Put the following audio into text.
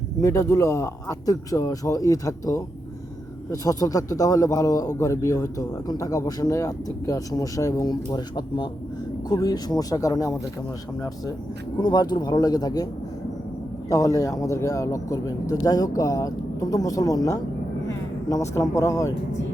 মেয়েটা যদি আর্থিক থাকতো, সচ্ছল থাকতো, তাহলে ভালো ঘরে বিয়ে হতো। এখন টাকা পয়সা নেই, আর্থিক সমস্যা এবং ঘরে সৎমা, খুবই সমস্যার কারণে আমাদের ক্যামেরার সামনে আসছে। কোনো ভাই যদি ভালো লেগে থাকে তাহলে আমাদেরকে লক করবেন। তো যাই হোক, তুমি তো মুসলমান না? হ্যাঁ। নামাজ কালাম পড়া হয়? জি।